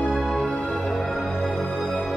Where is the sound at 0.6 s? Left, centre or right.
Left.